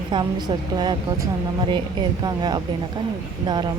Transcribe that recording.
Family சர்க்கிளாக யாருக்காச்சும் அந்த மாதிரி இருக்காங்க அப்படின்னாக்கா நீங்கள் தாராளமாக.